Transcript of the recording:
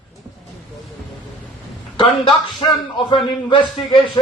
Conduction of an investigation.